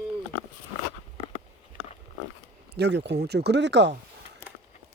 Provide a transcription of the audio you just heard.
여기 공원쪽. 그러니까.